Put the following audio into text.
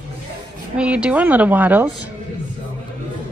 What are you doing, little Waddles?